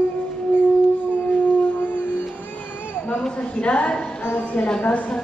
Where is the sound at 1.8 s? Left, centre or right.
Left.